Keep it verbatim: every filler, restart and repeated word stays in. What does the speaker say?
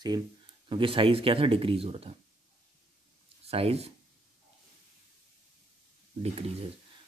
Same, क्योंकि size क्या था, डिक्रीज हो रहा था, साइज डिक्रीजेज।